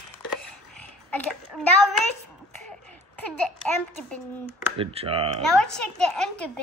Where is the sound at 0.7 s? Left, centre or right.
Centre.